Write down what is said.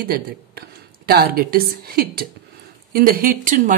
That the target is hit. இந்த ஹிட்னு.